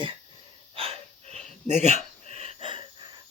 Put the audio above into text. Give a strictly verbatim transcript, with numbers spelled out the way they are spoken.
내가.